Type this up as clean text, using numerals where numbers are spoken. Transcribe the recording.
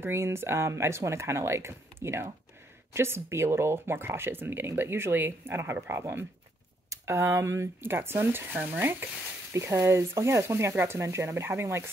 Greens. I just want to kind of like, you know, just be a little more cautious in the beginning, but usually I don't have a problem. Got some turmeric because, oh yeah, that's one thing I forgot to mention. I've been having like